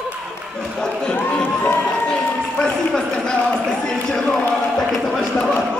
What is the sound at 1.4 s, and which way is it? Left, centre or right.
Music, left.